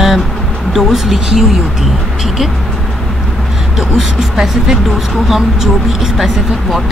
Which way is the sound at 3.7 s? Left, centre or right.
Centre.